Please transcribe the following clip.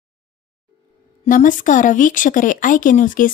ನಮಸ್ಕಾರ ವೀಕ್ಷಕರೇ, ಆಯ್ಕೆ ನ್ಯೂಸ್ಗೆ.